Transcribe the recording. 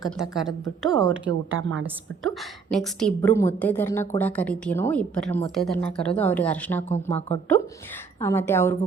ಅಂತ ಕರೆದ್ಬಿಟ್ಟು ಅವ್ರಿಗೆ ಊಟ ಮಾಡಿಸ್ಬಿಟ್ಟು ನೆಕ್ಸ್ಟ್ ಇಬ್ಬರು ಮುತ್ತೈದೆಯರನ್ನ ಕೂಡ ಕರಿತೀವಿ ನಾವು. ಇಬ್ಬರ ಮುತ್ತೈದೆಯರನ್ನ ಕರೆದು ಅವ್ರಿಗೆ ಅರಿಶಿನ ಕುಂಕುಮ ಕೊಟ್ಟು ಮತ್ತು ಅವ್ರಿಗೂ.